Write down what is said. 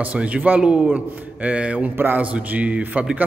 De valor, um prazo de fabricação.